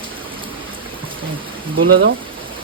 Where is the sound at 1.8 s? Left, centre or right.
Right.